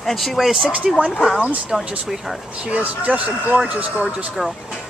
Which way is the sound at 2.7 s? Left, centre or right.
Right.